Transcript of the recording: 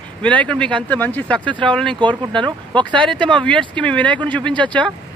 వినాయకుడు మీకు అంత మంచి సక్సెస్ రావాలని నేను కోరుకుంటున్నాను. ఒకసారి అయితే మా వ్యూయర్స్కి మీ వినాయకుడిని చూపించవచ్చా?